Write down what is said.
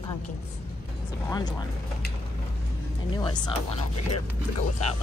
Pumpkins. It's an orange one. I knew I saw one over here to go with that one.